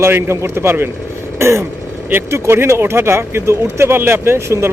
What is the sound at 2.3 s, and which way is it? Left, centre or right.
Speech, right.